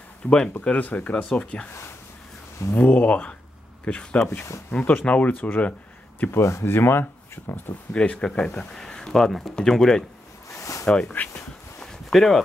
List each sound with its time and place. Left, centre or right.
0.2 s speech: left
1.1 s speech: centre
2.7 s speech: left
5.6 s a sound: left
6.3 s speech: left
6.6 s speech: left
7.9 s speech: left
10.5 s a sound: left
11.2 s speech: left
11.8 s a sound: centre